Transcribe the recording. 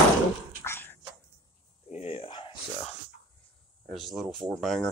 Yeah, so there's a little four banger.